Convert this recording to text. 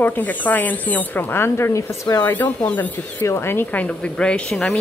Supporting a client's nail from underneath as well. I don't want them to feel any kind of vibration.